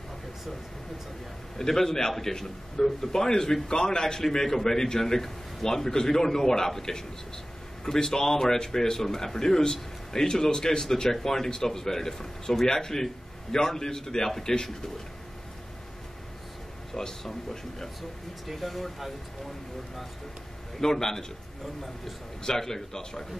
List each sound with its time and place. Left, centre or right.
1.6 s a man's voice: centre
16.9 s a man's voice: centre
18.5 s speech: centre
20.8 s a man's voice: centre
22.4 s a man's voice: centre